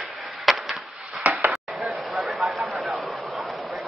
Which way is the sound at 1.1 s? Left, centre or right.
Right.